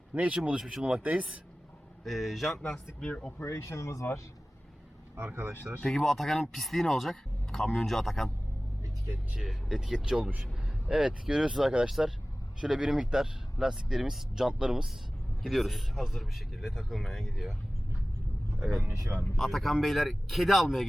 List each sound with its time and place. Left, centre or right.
0.1 s speech: right
0.6 s speech: centre
0.9 s a man's voice: right
2.0 s speech: centre
3.0 s speech: left
3.3 s speech: left
5.1 s speech: right
5.9 s speech: centre
9.5 s speech: centre
18.8 s a man's voice: right
19.4 s speech: centre